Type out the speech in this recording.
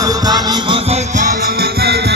ताली बजाइ।